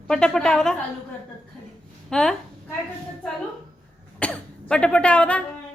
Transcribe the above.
पटापट आवरा. चालू करतात खाली. हा. काय करतात चालू? पटापट आवरा.